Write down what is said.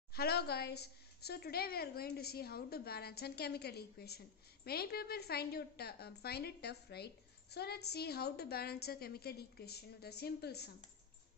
Hello guys, so today we are going to see how to balance a chemical equation. Many people find it tough, right? So let's see how to balance a chemical equation with a simple sum.